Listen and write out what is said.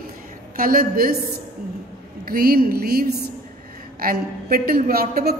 Color this green leaves and petal, whatever.